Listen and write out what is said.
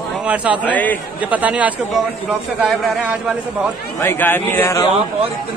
हमारे साथ में ये पता नहीं आज के ब्लॉग से गायब रह रहे हैं, आज वाले से बहुत भाई गायब नहीं रह रहा हूँ। और।